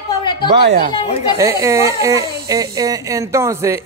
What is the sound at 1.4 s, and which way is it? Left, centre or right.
Speech, centre.